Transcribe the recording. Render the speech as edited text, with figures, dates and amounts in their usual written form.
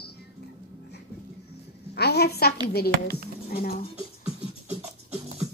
I have sucky videos, I know.